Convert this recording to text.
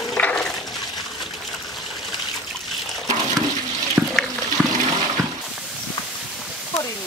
করিনি।